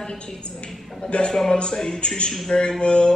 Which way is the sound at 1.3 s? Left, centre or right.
Left.